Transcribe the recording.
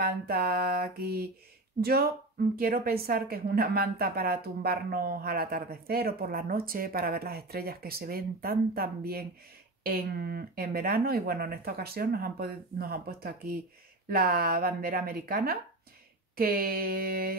Manta aquí. Yo quiero pensar que es una manta para tumbarnos al atardecer o por la noche para ver las estrellas que se ven tan tan bien en verano. Y bueno, en esta ocasión nos han puesto aquí la bandera americana, que